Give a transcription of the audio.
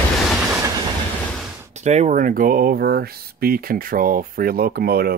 Today we're going to go over speed control for your locomotive.